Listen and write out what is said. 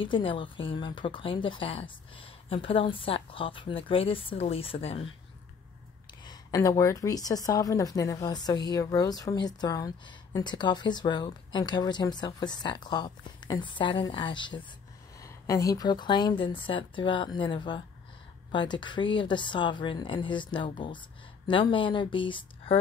In Elohim and proclaimed a fast, and put on sackcloth from the greatest to the least of them. And the word reached the sovereign of Nineveh, so he arose from his throne and took off his robe and covered himself with sackcloth and sat in ashes. And he proclaimed and set throughout Nineveh by decree of the sovereign and his nobles, no man or beast, herd.